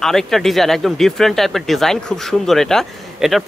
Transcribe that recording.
আরেকটা ডিজাইন, একদম ডিফারেন্ট টাইপের ডিজাইন, খুব সুন্দর এটা। এটার